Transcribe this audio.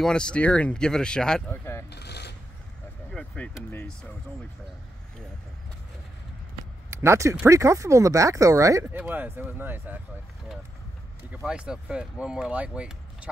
You want to steer and give it a shot? Okay. Okay. You had faith in me, so it's only fair. Yeah, okay. Not too, pretty comfortable in the back though, right? It was. It was nice, actually. Yeah. You could probably still put one more lightweight.